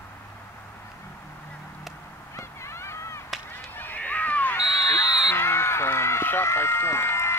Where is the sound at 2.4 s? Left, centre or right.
Left.